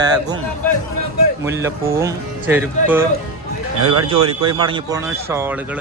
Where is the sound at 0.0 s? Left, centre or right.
Centre.